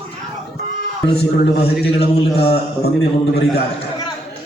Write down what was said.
ಬಳಸಿಕೊಳ್ಳುವ ಹೆಜ್ಜೆಗಳ ಮೂಲಕ ಪಂದ್ಯ ಮುಂದುವರಿತಾ ಇದೆ.